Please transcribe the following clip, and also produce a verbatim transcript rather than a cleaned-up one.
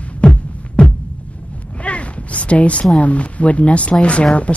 Stay slim with Nestle zero percent.